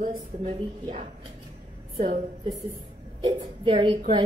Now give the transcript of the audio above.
The movie, yeah. So this is it. Very grungy.